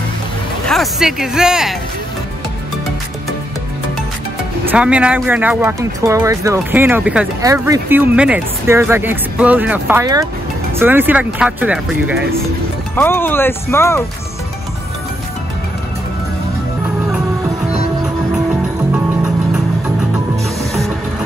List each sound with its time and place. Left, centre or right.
0.7 s speech: centre
4.6 s speech: centre
12.9 s speech: centre
20.4 s music: centre